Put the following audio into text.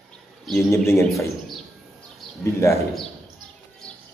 Yéen ñëpp da ngeen fay, billaahi.